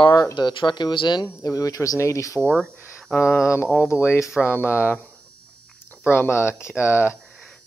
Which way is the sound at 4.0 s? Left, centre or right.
Left.